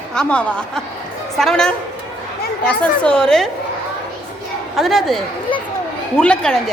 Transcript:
ஆமாவா? சரவணா, ரசசோறு. அது என்னது? உருளைக்கிழங்கு.